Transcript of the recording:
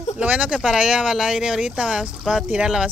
Lo bueno que para allá va el aire ahorita, va a tirar la basura.